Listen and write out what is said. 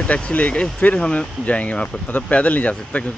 Taxi लेके फिर हम जाएंगे वहाँ पर, मतलब पैदल नहीं जा सकता क्योंकि।